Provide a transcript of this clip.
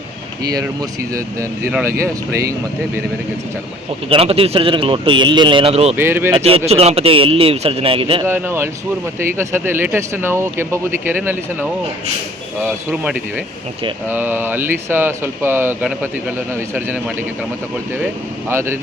ಈ 2-3 season ದಿನೊಳಗೆ spraying ಮತ್ತು ಬೇರೆ ಬೇರೆ ಕೆಲಸ ಚಾಲು ಮಾಡ್ತೀವಿ. ಓಕೆ, ಗಣಪತಿ ವಿಸರ್ಜನೆ ಒಟ್ಟು ಎಲ್ಲಿ ಏನಾದರೂ ಬೇರೆ ಬೇರೆ ಅತಿ ಹೆಚ್ಚು ಗಣಪತಿ ಎಲ್ಲಿ ವಿಸರ್ಜನೆ ಆಗಿದೆ? ಈಗ ನಾವು ಅಲ್ಸೂರ್ ಮತ್ತು ಈಗ ಸದ್ಯ ಲೇಟೆಸ್ಟ್ ನಾವು ಕೆಂಪಾಂಬುಧಿ ಕೆರೆನಲ್ಲಿ ಸಹ ನಾವು ಶುರು ಮಾಡಿದ್ದೀವಿ. ಅಲ್ಲಿ ಸಹ ಸ್ವಲ್ಪ ಗಣಪತಿಗಳನ್ನು ವಿಸರ್ಜನೆ ಮಾಡಲಿಕ್ಕೆ ಕ್ರಮ ತಗೊಳ್ತೇವೆ. ಆದ್ದರಿಂದ.